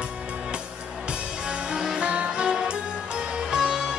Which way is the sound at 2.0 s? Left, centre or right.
Right.